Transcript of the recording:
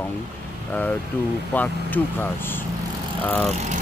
To park two cars.